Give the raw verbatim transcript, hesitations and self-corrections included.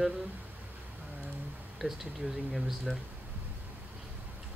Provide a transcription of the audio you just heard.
And test it using a Whistler.